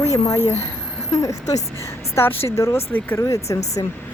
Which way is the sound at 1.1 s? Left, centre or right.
Left.